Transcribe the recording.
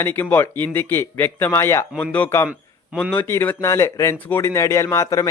അവസാനിക്കുമ്പോൾ ഇന്ത്യക്ക് വ്യക്തമായ മുൻതൂക്കം. 324 റൺസ് കൂടി നേടിയാൽ മാത്രമേ.